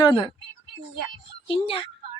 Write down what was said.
ഇല്ല.